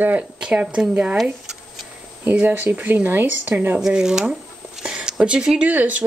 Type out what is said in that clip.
That Captain guy. He's actually pretty nice. Turned out very well. Which if you do this